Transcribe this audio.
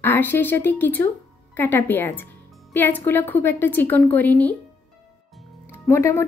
আর সেই সাথে কিছু কাটা পেঁয়াজ। পেঁয়াজগুলো খুব একটা চিকন করিনি, মোটামুটি।